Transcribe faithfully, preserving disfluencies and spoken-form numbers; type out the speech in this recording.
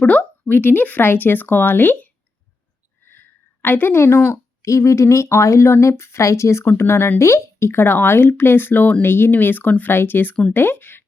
ఇప్పుడు వీటిని ఫ్రై చేసుకోవాలి. అయితే నేను ఈ వీటిని ఆయిల్లోనే ఫ్రై చేసుకుంటున్నానండి. ఇక్కడ ఆయిల్ ప్లేస్లో నెయ్యిని వేసుకొని ఫ్రై చేసుకుంటే.